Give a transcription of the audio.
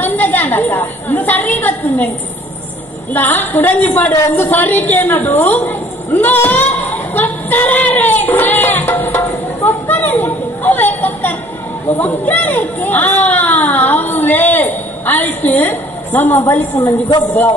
ಒಂದು ಸರಿ ಗೊತ್ತು. ನಾ ಕುಡಂಜಿ ಪಾಡು ಒಂದು ಸರಿ ಕೇನದು ಕೊಕ್ಕರೆ ರೇಖೆ. ಕೊಕ್ಕರೆ ರೇಖೆ. ಅವೇ ಕೊಕ್ಕರೆ. ವಕ್ರರೇಖೆ. ಅವೇ ಆಯ್ತು. ನಮ್ಮ ಬಲಿಪುನಂಜಿ ಗೊಬ್ಬ.